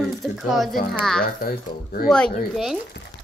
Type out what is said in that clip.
The cards in half. Jack Eichel, great, What, you did?